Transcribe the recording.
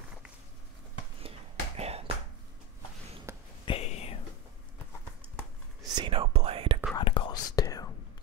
And a Xenoblade Chronicles 2.